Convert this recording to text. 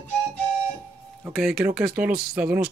Ok, creo que es todos los adornos.